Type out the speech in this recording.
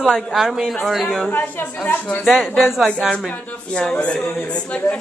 Like Armin or you? Dance like Armin. Yeah.